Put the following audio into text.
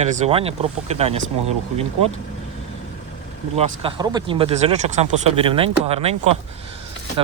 Сигналізування про покидання смуги руху, VIN-код. Будь ласка, робить ніби дизельочок сам по собі рівненько, гарненько.